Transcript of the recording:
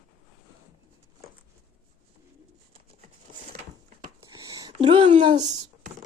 Друге в нас.